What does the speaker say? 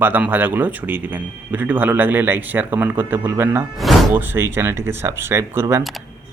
বাদাম ভাজাগুলো ছড়িয়ে দিবেন। ভিডিওটি ভালো লাগলে like, share, comment করতে ভুলবেন না। অবশ্যই চ্যানেলটিকে সাবস্ক্রাইব করবেন।